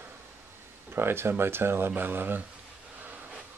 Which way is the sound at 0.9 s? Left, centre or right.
Right.